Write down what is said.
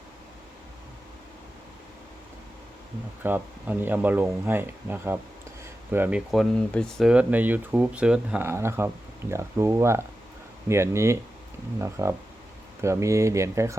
นะครับ อันนี้เอามาลงให้นะครับ เผื่อมีคนไป search ใน YouTube search หานะครับ อยากรู้ว่า เหรียญนี้นะครับ เผื่อมีเหรียญคล้าย